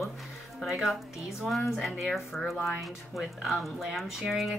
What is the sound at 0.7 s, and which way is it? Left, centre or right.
Speech, centre.